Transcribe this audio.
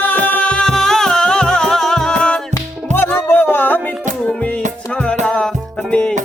বলবো আমি তুমি ছাড়া নেই।